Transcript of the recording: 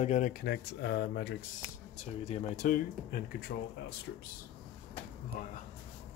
I'm going to connect Madrix to the MA2 and control our strips via.